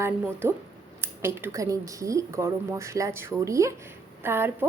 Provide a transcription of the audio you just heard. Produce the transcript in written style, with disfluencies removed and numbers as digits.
মতো একটুখানি ঘি, গরম মশলা ছড়িয়ে তারপর।